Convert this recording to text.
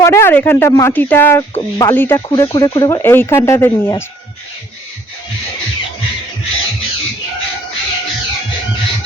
করে আর এখানটা মাটিটা বালিটা খুঁড়ে খুঁড়ে খুঁড়ে খুঁড়ে এইখানটাতে নিয়ে আসবে।